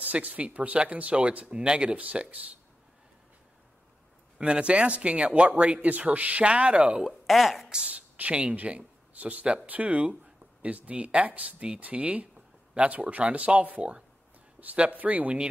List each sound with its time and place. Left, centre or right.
0.0 s speech: right
4.4 s speech: right
7.0 s speech: centre
7.9 s speech: right